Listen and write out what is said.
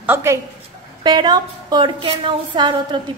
Ok, pero ¿por qué no usar otro tipo?